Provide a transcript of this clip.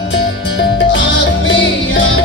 ఆత్మీయ.